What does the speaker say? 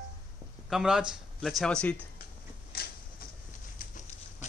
Come Raj, let's have a seat.